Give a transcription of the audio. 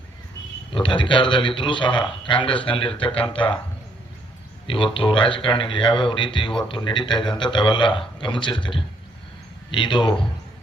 ಇವತ್ತು ಅಧಿಕಾರದಲ್ಲಿದ್ದರೂ ಸಹ ಕಾಂಗ್ರೆಸ್ನಲ್ಲಿರ್ತಕ್ಕಂಥ ಇವತ್ತು ರಾಜಕಾರಣಿಗಳು ಯಾವ್ಯಾವ ರೀತಿ ಇವತ್ತು ನಡೀತಾ ಇದೆ ಅಂತ ತಾವೆಲ್ಲ ಗಮನಿಸಿರ್ತೀರಿ. ಇದು.